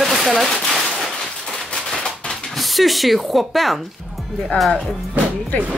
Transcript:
På stället. Sushi-shoppen. Det är väldigt